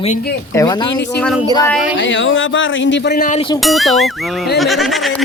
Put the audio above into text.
Ewan namin kung anong ginagawa. Ay, oo nga pare, hindi pa rin naalis yung kuto. Eh, meron pa rin.